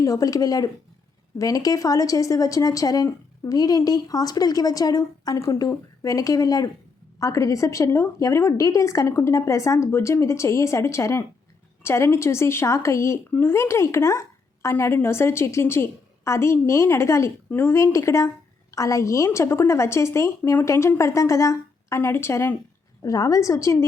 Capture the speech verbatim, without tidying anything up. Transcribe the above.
లోపలికి వెళ్ళాడు. వెనకే ఫాలో చేస్తూ వచ్చిన చరణ్ వీడేంటి హాస్పిటల్కి వచ్చాడు అనుకుంటూ వెనకే వెళ్ళాడు. అక్కడ రిసెప్షన్లో ఎవరివో డీటెయిల్స్ కనుక్కుంటున్న ప్రశాంత్ భుజం మీద చెయ్యేశాడు చరణ్. చరణ్ని చూసి షాక్ అయ్యి నువ్వేంట్రా ఇక్కడ అన్నాడు నొసలు చిట్లించి. అది నేను అడగాలి, నువ్వేంటి ఇక్కడ? అలా ఏం చెప్పకుండా వచ్చేస్తే మేము టెన్షన్ పడతాం కదా అన్నాడు చరణ్. రావాల్సి వచ్చింది.